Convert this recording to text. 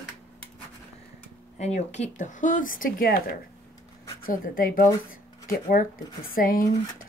And you'll keep the hooves together so that they both get worked at the same